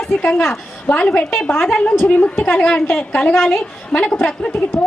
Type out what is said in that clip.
మానసికంగా వాళ్ళు పెట్టే బాధల నుంచి విముక్తి కలగాలి. మనకు ప్రకృతికి.